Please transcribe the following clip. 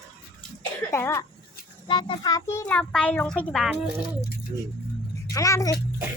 แต่ว่า เราจะพาพี่เราไปโรงพยาบาล หันหน้ามาสิ